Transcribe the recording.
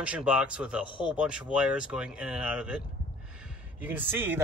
Junction box with a whole bunch of wires going in and out of it. You can see